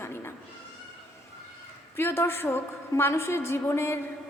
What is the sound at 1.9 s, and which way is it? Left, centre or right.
A woman's voice, left.